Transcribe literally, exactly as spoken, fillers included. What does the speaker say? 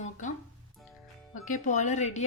നോക്കാം. ഓക്കെ, പോള റെഡി.